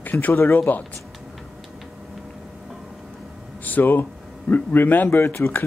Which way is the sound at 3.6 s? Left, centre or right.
Left.